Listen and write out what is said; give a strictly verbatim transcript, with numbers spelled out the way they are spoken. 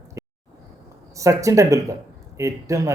സച്ചിൻ ടെണ്ടുൽക്കർ ഏറ്റവും.